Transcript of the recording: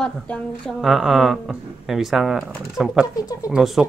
Yang bisa Yang bisa sempat nusuk.